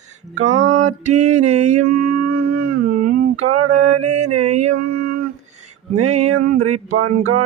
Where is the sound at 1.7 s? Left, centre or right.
Right.